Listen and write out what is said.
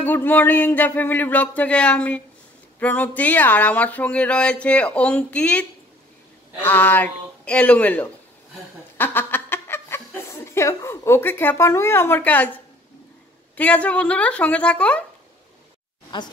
Good morning, the family blog থেকে আমি প্রণতি, আর আমার সঙ্গে রয়েছে অঙ্কিত আর এলোমেলো। ওকে খেপানোই আমার কাজ। ঠিক আছে বন্ধুরা, সঙ্গে থাকো। আজকে।